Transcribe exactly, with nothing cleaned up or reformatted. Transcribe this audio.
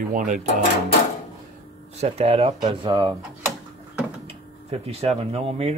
You want to um, set that up as a fifty-seven millimeter.